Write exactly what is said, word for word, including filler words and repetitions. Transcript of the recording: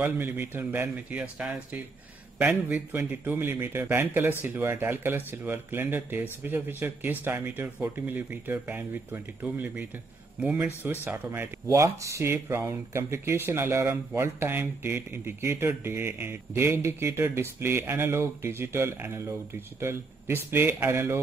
twelve millimeter, band material stainless steel, band width twenty-two millimeter, band color silver, dial color silver, calendar date, special feature case diameter forty millimeter, band width twenty-two millimeter, movement Swiss automatic, watch shape round, complication alarm, world time, date indicator, day and day indicator display, analog, digital, analog, digital, display, analog.